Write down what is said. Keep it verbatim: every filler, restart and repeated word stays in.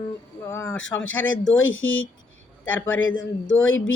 সংসারের দৈহিক, তারপরে দৈবিক।